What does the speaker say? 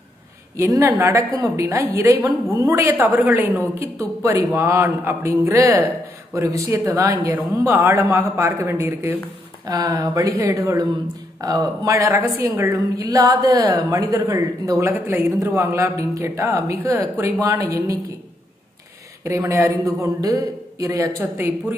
என்ன நடக்கும் அப்படின்னா, இறைவன் உன்னுடைய தவறுகளை நோக்கி துப்பறிவான் அப்படிங்கிற ஒரு விஷயத்தை தான் இங்கே ரொம்ப ஆழமாக பார்க்க வேண்டியிருக்கு. வழிகேடுகளும் ரகசியங்களும் இல்லாத மனிதர்கள் இந்த உலகத்துல இருந்துருவாங்களா அப்படின்னு கேட்டா மிக குறைவான எண்ணிக்கை. இறைவனை அறிந்து கொண்டு இறை அச்சத்தை புரி